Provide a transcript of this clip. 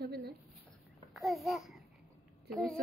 食べない？じゃあ。